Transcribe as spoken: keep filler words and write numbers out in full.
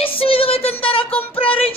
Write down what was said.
Dovete andare a comprare.